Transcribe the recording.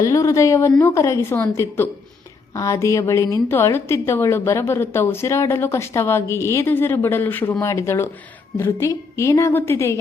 ಕಲ್ಲು ಹೃದಯವನ್ನೂ ಕರಗಿಸುವಂತಿತ್ತು. ಆದಿಯ ಬಳಿ ನಿಂತು ಅಳುತ್ತಿದ್ದವಳು ಬರಬರುತ್ತಾ ಉಸಿರಾಡಲು ಕಷ್ಟವಾಗಿ ಏದುಸಿರು ಬಿಡಲು ಶುರು ಮಾಡಿದಳು. ಧೃತಿ, ಏನಾಗುತ್ತಿದೆ?